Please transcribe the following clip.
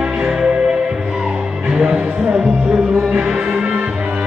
Dios está entre nos.